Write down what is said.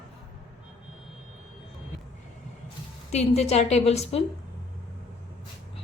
3 ते 4 टेबलस्पून.